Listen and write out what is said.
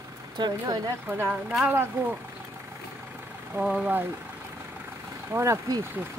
To je njoj neko nalagu, ona piše.